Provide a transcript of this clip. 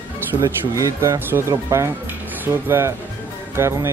Su lechuguita, su otro pan, su otra carne.